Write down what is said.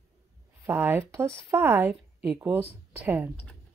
5 plus 5 equals 10.